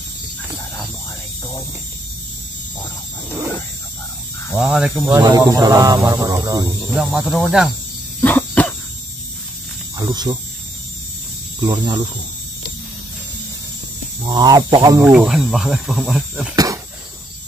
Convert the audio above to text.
Assalamualaikum warahmatullahi wabarakatuh. Waalaikumsalam. Waalaikumsalam warahmatullahi. Udah, matur nuwun, Yang. Halus loh. Keluarnya halus loh. Ngapa kamu? Tuhan banget, Pak Mas.